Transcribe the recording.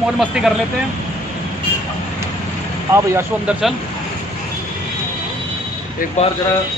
मौज मस्ती कर लेते हैं। आ भैया आशु अंदर चल, एक बार जरा।